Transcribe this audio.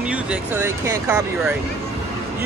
Music so they can't copyright.